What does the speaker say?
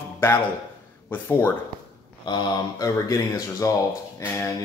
Battle with Ford over getting this resolved. And